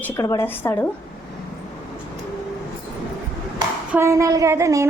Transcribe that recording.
ఇక్కడ పడేస్తాడు. ఫైనల్గా అయితే నేను.